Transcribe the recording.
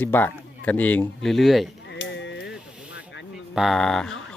บาทกันเองเรื่อยๆ ปลา